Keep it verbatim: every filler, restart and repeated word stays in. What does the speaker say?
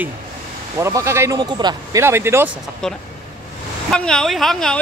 Wala ba ka kainom mo kubra? Pila, twenty-two? Sakto na. Hanga, oy, hanga, oy.